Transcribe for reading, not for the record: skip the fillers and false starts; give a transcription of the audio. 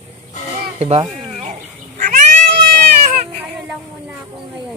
Diba? Ano lang muna ako ngayon.